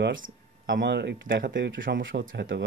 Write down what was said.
আমার একটু দেখাতে একটু সমস্যা হচ্ছে হয়তো।